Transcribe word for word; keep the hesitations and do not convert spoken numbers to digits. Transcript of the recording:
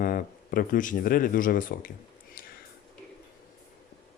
При включенні дрелі дуже високе.